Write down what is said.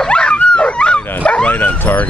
He's right on target.